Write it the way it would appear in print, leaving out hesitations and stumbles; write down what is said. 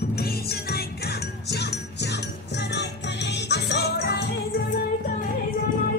いいじゃないか、じゃじゃないか、いいじゃないか。